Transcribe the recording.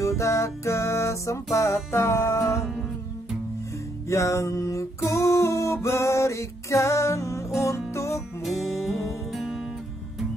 Juta kesempatan yang ku berikan untukmu.